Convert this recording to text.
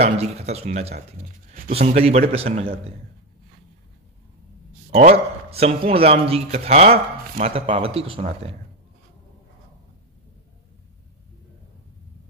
राम जी की कथा सुनना चाहती हूँ। तो शंकर जी बड़े प्रसन्न हो जाते हैं और संपूर्ण राम जी की कथा माता पार्वती को सुनाते हैं।